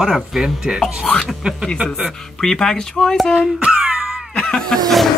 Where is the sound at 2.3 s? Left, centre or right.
Centre.